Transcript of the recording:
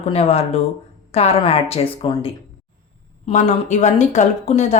అనుకునే వాళ్ళు కారం యాడ్ చేసుకోండి. మనం ఇవన్నీ కలుపుకునే.